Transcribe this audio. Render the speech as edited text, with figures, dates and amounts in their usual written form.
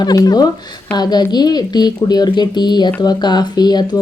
Morning. ಹಾಗಾಗಿ tea ಕುಡಿಯೋರಿಗೆ tea ಅಥವಾ coffee ಅಥವಾ.